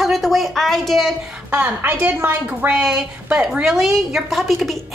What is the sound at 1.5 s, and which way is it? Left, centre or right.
Speech, right.